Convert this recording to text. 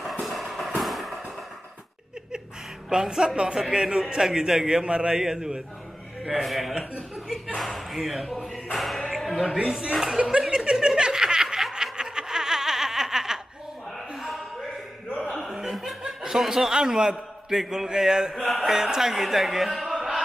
Bangsat, bangsat kayak nu canggih-canggih marahi aja buat. Iya. Nggak disit. Sok-sokan banget dekul kayak canggih-canggih.